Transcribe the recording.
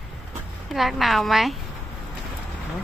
ที่รักหนาวไหม?